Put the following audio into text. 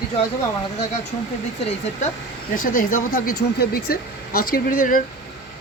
Choice হবে আমার হাতে থাকা ঝুম ফেব্রিক্সের এই সেটটা। এর সাথে হিজাবও থাকবে ঝুম ফেব্রিক্সের। আজকের ভিডিওতে এটার